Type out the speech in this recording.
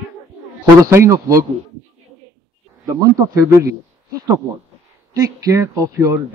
For the sign of Virgo, the month of February, first of all, take care of your